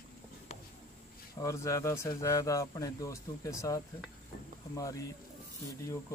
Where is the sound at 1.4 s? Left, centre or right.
Centre.